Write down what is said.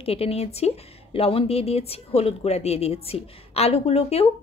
কেটে নিয়েছি, লবণ দিয়ে দিয়েছি, হলুদ গুঁড়া দিয়ে দিয়েছি। আলুগুলোকেও